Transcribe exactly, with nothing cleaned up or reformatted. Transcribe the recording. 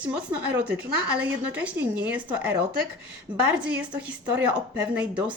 Mocno erotyczna, ale jednocześnie nie jest to erotyk. Bardziej jest to historia o pewnej dosyć